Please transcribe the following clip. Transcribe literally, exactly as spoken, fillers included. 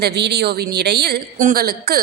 இந்த வீடியோவின் இடையில் உங்களுக்கு.